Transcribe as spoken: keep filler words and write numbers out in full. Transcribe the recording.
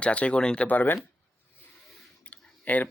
যাচাই করে নিতে পারবেন। এর।